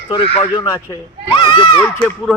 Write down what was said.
দপ্তরে কজন আছে? যে বলছে পুরো।